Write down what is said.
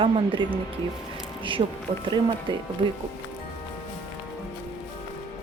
Мандрівників, щоб отримати викуп.